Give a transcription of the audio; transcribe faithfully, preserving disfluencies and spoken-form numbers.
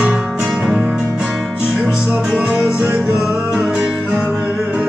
ჩემ საფლავზე გაიხარე.